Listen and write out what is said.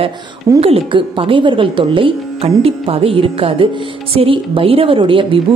உங்களுக்கு பகைவர்கள் தொல்லை கண்டிப்பாக இருக்காது. சரி, பைரவருடைய விபூ.